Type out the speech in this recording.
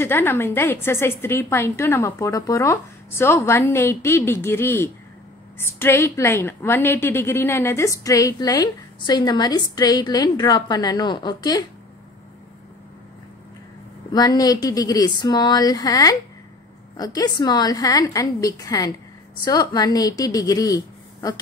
தான் நம்ம இந்த எக்ஸசைஸ் 3.2 நம்ம போட போறோம். So 180 degree straight line. 180 டிகிரினா என்னது? Straight line. So இந்த மாதிரி straight line draw பண்ணணும். Okay, 180 degree, small hand, okay, small hand and big hand. So 180 degree. Okay.